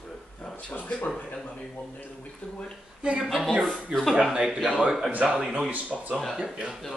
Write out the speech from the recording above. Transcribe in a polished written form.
I suppose people are paying maybe one night of the week to go out. Yeah, you're paying your one night to go out. Exactly, you know, you're spot on. Yeah. You know.